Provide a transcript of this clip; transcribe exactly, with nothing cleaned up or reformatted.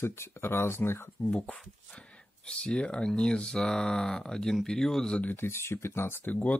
Разных букв. Все они за один период, за две тысячи пятнадцатый год.